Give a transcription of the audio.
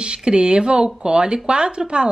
Escreva ou cole quatro palavras.